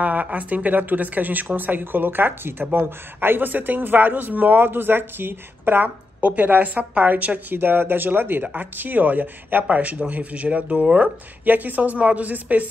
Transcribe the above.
As temperaturas que a gente consegue colocar aqui, tá bom? Aí você tem vários modos aqui pra operar essa parte aqui da geladeira. Aqui, olha, é a parte do refrigerador e aqui são os modos especiais.